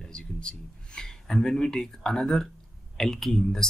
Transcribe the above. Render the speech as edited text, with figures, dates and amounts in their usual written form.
As you can see. And when we take another alkene, the